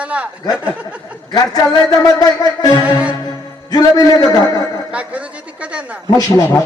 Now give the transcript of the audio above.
घरच्या लय जमत बाई, जुलाबी नाही का? काय खरंच येते का त्यांना? म्हशीला भात.